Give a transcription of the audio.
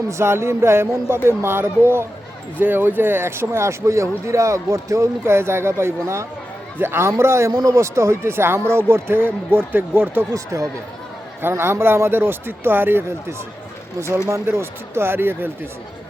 জালিমরা এমনভাবে মারবো যে ওই যে একসময় আসবো ইহুদিরা গর্তেও লুকায় জায়গা পাইব না, যে আমরা এমন অবস্থা হইতেছে আমরাও গর্তে গর্তে গর্ত খুঁজতে হবে, কারণ আমরা আমাদের অস্তিত্ব হারিয়ে ফেলতেছি, মুসলমানদের অস্তিত্ব হারিয়ে ফেলতেছি।